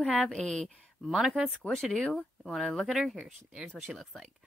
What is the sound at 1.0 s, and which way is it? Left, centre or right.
Speech, centre.